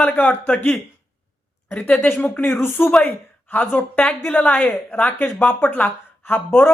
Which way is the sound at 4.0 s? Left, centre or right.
Left.